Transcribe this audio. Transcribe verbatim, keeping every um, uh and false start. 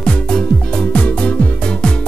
(no speech)